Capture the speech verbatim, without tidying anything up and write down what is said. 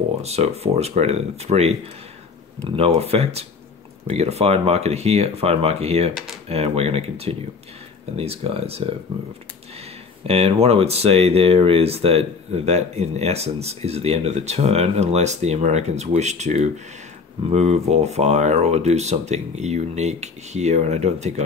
So four is greater than three. No effect. We get a fired marker here, a fired marker here, and we're gonna continue. And these guys have moved. And what I would say there is that that, in essence, is the end of the turn, unless the Americans wish to move or fire or do something unique here. And I don't think I